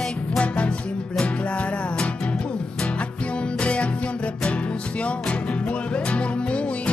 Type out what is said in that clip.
Fue tan simple y clara. Acción, reacción, repercusión. Mueve. Murmullo.